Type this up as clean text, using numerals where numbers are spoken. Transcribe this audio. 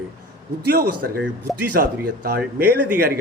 உத்தியோகஸ்தர்கள் புத்தி சாதுரியத்தால் மேலதிகாரிகள்.